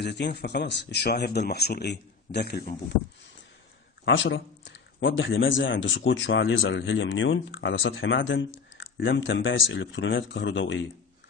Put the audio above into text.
فخلاص الشعاع هيفضل محصور إيه؟ داخل الأنبوبة. 10، وضح لماذا عند سقوط شعاع ليزر الهيليوم نيون على سطح معدن لم تنبعث إلكترونات كهروضوئية.